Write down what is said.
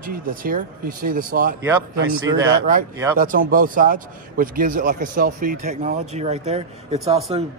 That's here. You see the slot? Yep, I see that. Right? Yep. That's on both sides, which gives it like a selfie technology right there. It's also